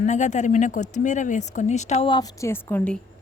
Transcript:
సన్నగా తరిమిన కొత్తిమీర వేసుకొని స్టవ్ ఆఫ్ చేసుకోండి.